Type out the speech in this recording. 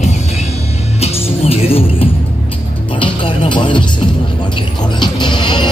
சும்மா ஏதோ ஒரு பணக்காரனா வாழ்ந்துட்டு செத்து போன வாழ்க்கை இருக்கக்கூடாது.